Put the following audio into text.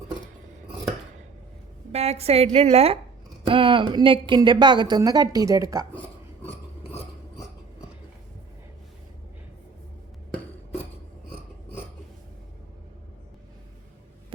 Back സൈഡിലുള്ള നെക്കിന്റെ ഭാഗത്തൊന്ന് cut ചെയ്തെടുക്കാം.